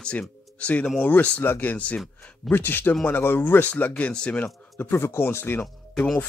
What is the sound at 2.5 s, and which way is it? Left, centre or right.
Speech, left.